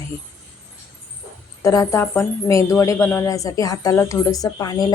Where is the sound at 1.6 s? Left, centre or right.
Centre.